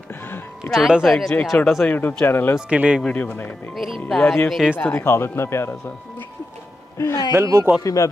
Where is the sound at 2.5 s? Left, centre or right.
Centre.